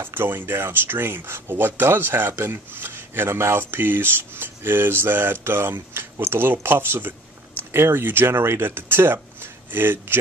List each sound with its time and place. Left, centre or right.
0.0 s speech: right